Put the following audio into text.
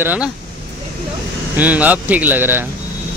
रहा ना? अब ठीक लग रहा है।